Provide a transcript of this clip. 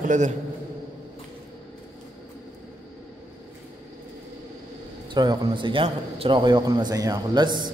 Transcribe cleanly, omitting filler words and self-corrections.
Qiladi. Chiroq yoqilmas ekan, chirog'i yoqilmas ekan, xullas.